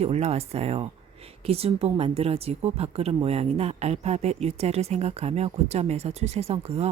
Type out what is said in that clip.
올라왔어요. 기준봉 만들어지고 밥그릇 모양이나 알파벳 U자를 생각하며 고점에서 추세선 그어.